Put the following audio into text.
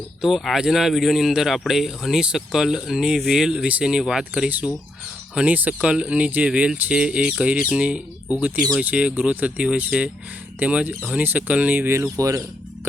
તો આજના વિડીયોની અંદર આપણે હનીસકલની વેલ વિશેની વાત કરીશું. હનીસકલની જે વેલ છે એ કઈ રીતની ઉગતી હોય છે, ગ્રોથ થતી હોય છે, તેમજ હનીસકલની વેલ ઉપર